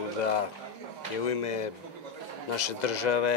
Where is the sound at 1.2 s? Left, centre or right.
Left.